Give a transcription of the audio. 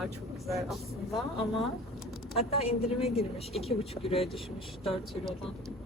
Çok güzel aslında ama hatta indirime girmiş. 2,5 euroya düşmüş 4 eurodan.